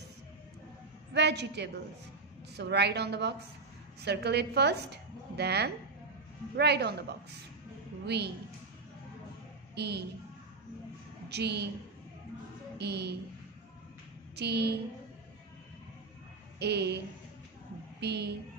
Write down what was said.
Vegetables. So write on the box. Circle it first, then write on the box. V E G E T A B.